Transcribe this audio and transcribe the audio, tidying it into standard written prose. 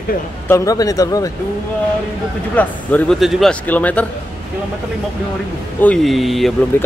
Tahun berapa ini? Tahun berapa? 2017. 2017, kilometer? Kilometer 55.000. Oh iya, belum.